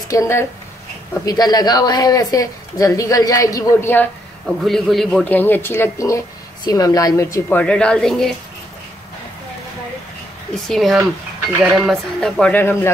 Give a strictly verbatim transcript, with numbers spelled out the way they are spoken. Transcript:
इसके अंदर पपीता लगा हुआ है, वैसे जल्दी गल जाएगी बोटियाँ और घुली घुली बोटियाँ ही अच्छी लगती हैं। इसी में हम लाल मिर्ची पाउडर डाल देंगे। इसी में हम गरम मसाला पाउडर हम।